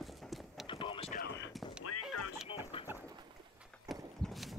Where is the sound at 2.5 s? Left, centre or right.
Centre.